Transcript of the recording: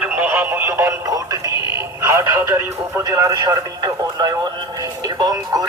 মহামূল্যবান ভোট দিয়ে হাটহাজারী উপজেলার সার্বিক উন্নয়ন এবং।